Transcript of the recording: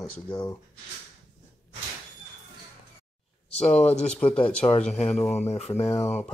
Months ago. So I just put that charging handle on there for now. I'll